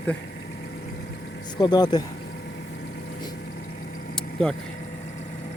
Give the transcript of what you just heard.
Складати. Так.